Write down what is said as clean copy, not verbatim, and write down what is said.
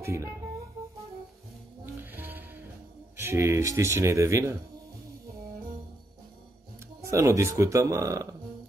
Și știți cine-i de vină? Să nu discutăm, a.